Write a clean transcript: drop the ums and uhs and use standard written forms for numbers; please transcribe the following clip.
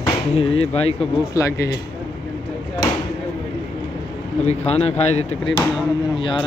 ये भाई को भूख लग गई है। अभी खाना खाए थे तकरीबन हम 11।